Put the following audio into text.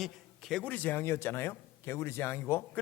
개구리 재앙이었잖아요. 개구리 재앙이고.